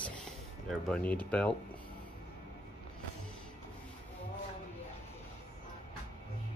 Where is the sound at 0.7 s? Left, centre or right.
Centre.